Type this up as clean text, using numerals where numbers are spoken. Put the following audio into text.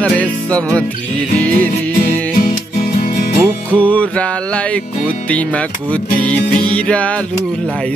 रेशम धिरिरी। कुखुरालाई कुतीमा कुती, बिरालुलाई।